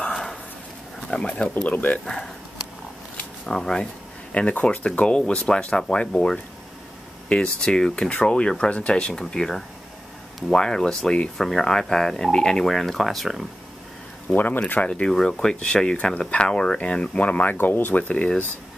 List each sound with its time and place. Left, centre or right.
0.1 s a sound: centre
1.3 s speech: left
2.0 s speech: centre
3.4 s speech: centre
4.3 s speech: left; by 13.5 s centre
14.3 s speech: left
14.6 s speech: left
14.9 s speech: centre
17.6 s speech: left